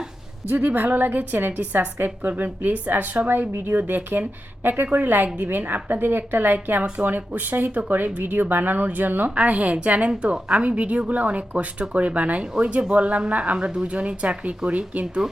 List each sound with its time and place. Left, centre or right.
0.4 s a woman's voice: right
3.2 s a woman's voice: right
9.3 s speech: right
15.0 s speech: centre